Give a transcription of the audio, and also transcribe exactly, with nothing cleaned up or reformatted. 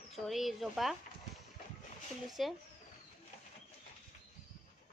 চৰি জবা ফুলিছে।